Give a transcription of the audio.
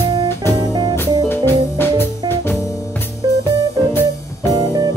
(no speech)